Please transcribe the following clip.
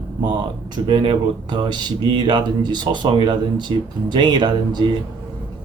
뭐 주변에부터 시비라든지 소송이라든지 분쟁이라든지.